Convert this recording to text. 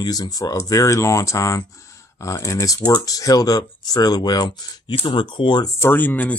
Using for a very long time, and it's worked, held up fairly well. You can record 30 minutes.